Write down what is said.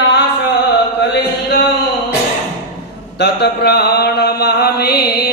କଲିଙ୍ଗं ତତ ପ୍ରଣମାମି।